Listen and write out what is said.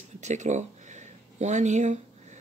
Particular one here.